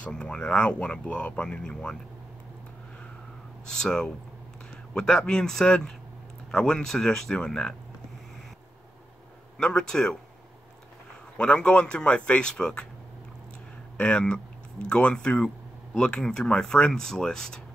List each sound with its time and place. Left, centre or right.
0.0 s speech: centre
3.6 s speech: centre
9.6 s speech: centre
11.3 s speech: centre
13.9 s speech: centre